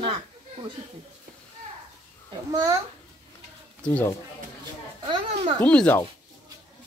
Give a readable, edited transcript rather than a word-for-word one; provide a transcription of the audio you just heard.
না, কোনো শীত নেই। তুমি যাও, তুমি যাও।